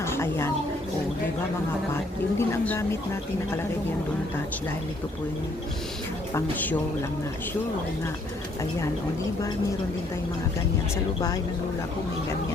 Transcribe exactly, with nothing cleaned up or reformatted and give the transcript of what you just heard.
Ayan. O, di ba mga pat? Yun din ang gamit natin, nakalagay diyan, don't touch, dahil ito po yung pang show lang nga. Show nga. Ayan. O, di ba meron din tayong mga ganyan. Sa lubay ng lola ko may ganyan.